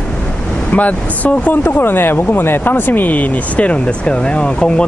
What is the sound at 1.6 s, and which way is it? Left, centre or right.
Speech, left.